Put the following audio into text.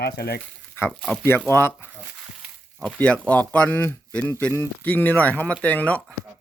สแลก ครับ เอาเปียกออก เอาเปียกออกก่อนเป็นกิ่งนิดหน่อยเฮามาแต่งเนาะ ครับ